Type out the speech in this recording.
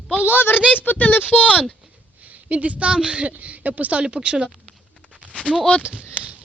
Павло, вернись по телефон! Він десь там. Я поставлю поки що на. Ну от.